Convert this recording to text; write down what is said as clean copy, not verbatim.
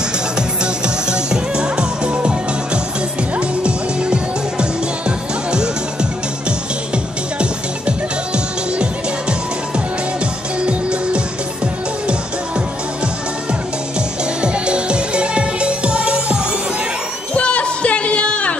Postérieur.